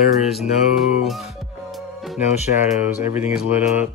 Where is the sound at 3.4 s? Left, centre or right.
Right.